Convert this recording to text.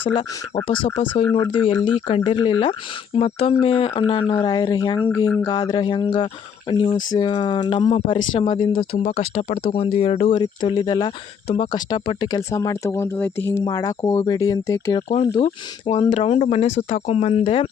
ಸಲ ವಾಪಸ್ ವಾಪಸ್ ಹೋಗಿ ನೋಡಿದ್ವಿ, ಎಲ್ಲಿ ಕಂಡಿರಲಿಲ್ಲ. ಮತ್ತೊಮ್ಮೆ ನಾನು ರಾಯರು ಹೆಂಗೆ ಹಿಂಗಾದ್ರೆ ಹೆಂಗೆ ನೀವು ನಮ್ಮ ಪರಿಶ್ರಮದಿಂದ ತುಂಬ ಕಷ್ಟಪಟ್ಟು ತೊಗೊಂಡ್ವಿ, 2.5 ತೊಲಿದೆಲ್ಲ ತುಂಬ ಕಷ್ಟಪಟ್ಟು ಕೆಲಸ ಮಾಡಿ ತೊಗೊಂಡದೈತಿ, ಹಿಂಗೆ ಮಾಡಕ್ಕೆ ಹೋಗಬೇಡಿ ಅಂತ ಕೇಳ್ಕೊಂಡು ಒಂದು ರೌಂಡ್ ಮನೆ ಸುತ್ತ ಹಾಕೊಂಬಂದೆ.